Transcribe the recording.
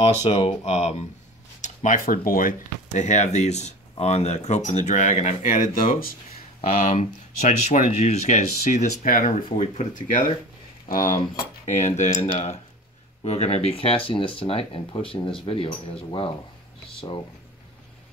Also, Myfordboy, they have these on the Cope and the Dragon. I've added those. So I just wanted you guys to see this pattern before we put it together. And then we're going to be casting this tonight and posting this video as well. So.